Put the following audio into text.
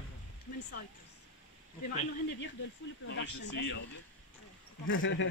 8 cycles، بما انه هن بياخذوا ال full production. جنسية هودي.